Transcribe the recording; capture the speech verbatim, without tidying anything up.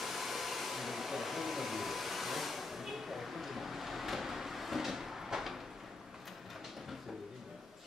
Şimdi bu tarafa buna diyor. Bu tarafa buna. Seyredeyim ya.